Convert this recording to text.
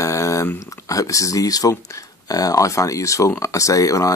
I hope this is useful. I find it useful. I say when I